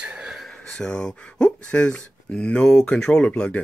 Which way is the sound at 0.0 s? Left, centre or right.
Centre.